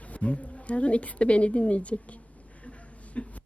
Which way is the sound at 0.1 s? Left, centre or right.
Left.